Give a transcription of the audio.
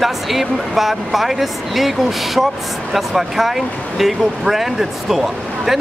Das eben waren beides Lego Shops, das war kein Lego Branded Store.